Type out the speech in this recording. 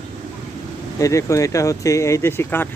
এই দেখুন, এটা হচ্ছে এই দেশি কাঠ।